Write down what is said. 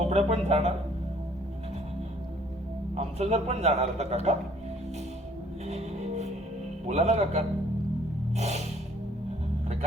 झोपड्या पण जाणार, आमचं घर पण जाणार आता काका. बोला ना काका. अरे.